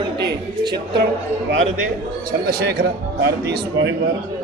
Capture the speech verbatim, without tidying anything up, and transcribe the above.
చిత్రం వారిదే, చంద్రశేఖర భారతీ స్వామి వారు.